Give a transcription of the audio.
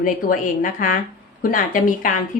ในตัวเองนะคะ คุณอาจจะมีการที่